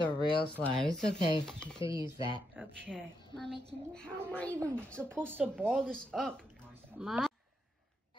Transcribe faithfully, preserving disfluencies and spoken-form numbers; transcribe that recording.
The real slime. It's okay. You can use that. Okay. Mommy, can you? How am I even supposed to ball this up? Mom.